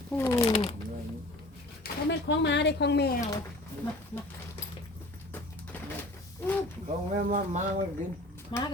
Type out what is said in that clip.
โอ้ บ่แม่นของหมาได้ของแมว มามา ของแม่มามามากิน หมา